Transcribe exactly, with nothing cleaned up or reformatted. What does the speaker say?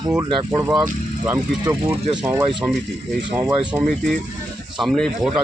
পুর ন্যাকড়বাগ রামকৃষ্ণপুর যে সমবায় সমিতি, এই সমবায় সমিতির সামনেই ভোট।